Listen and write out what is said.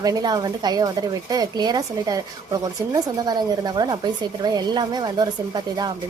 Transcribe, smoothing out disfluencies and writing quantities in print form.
வெண்ணிலாவை வந்து கையை உதறி விட்டு கிளியராக சொல்லிட்டாரு, உனக்கு ஒரு சின்ன சொந்தக்காரங்க இருந்தால் கூட நான் போய் சேர்த்துருவேன், எல்லாமே வந்து ஒரு சிம்பத்தி தான் அப்படின்னு.